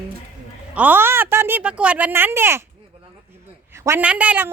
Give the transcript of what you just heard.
อ๋อต้นที่ประกวดวันนั้นเด้ วันนั้นได้ราง